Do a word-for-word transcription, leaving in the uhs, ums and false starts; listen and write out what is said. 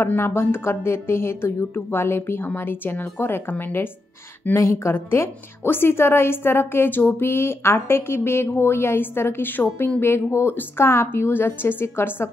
करना बंद कर देते हैं तो यूट्यूब वाले भी हमारी चैनल को रिकमेंडेड नहीं करते। उसी तरह इस तरह के जो भी आटे की बैग हो या इस तरह की शॉपिंग बैग हो, उसका आप यूज़ अच्छे से कर सकते।